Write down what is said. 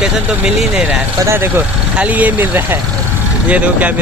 Location तो मिल ही नहीं रहा है, पता है, देखो खाली ये मिल रहा है, ये देखो क्या मिल।